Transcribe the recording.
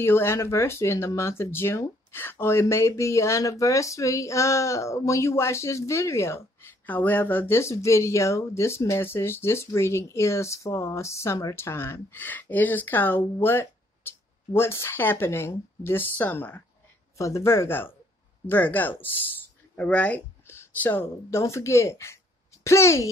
Your anniversary in the month of June, or it may be your anniversary when you watch this video. However, this video, this message, this reading is for summertime. It is called What's Happening This Summer for the Virgos. All right? So don't forget, please.